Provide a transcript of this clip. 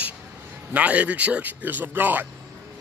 Not every church is of God.